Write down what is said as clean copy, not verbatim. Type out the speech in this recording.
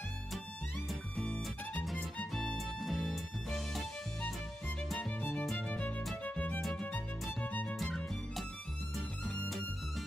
(no speech)